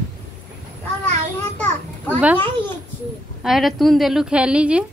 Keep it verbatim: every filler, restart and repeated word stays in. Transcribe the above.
ବା ଆଉ ଏଇଟା ତୁନ୍ ଦେଲୁ ଖେଲି ଯେ।